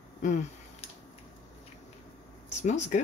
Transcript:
Smells good.